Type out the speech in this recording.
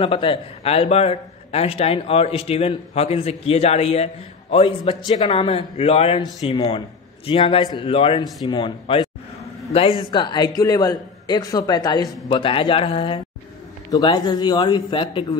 पता है Albert Einstein और स्टीवन हॉकिंग से किए जा रही है। और इस बच्चे का नाम है लॉरेंस सिमोन। जी हाँ गाइस, लॉरेंस सिमोन। और गाइस इसका IQ level 145 बताया जा रहा है। तो गाइस ऐसी और भी फैक्ट।